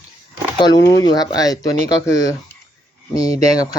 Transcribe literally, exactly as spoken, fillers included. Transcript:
ก็รู้ๆอยู่ครับไอตัวนี้ก็คือ มีแดงกับขาว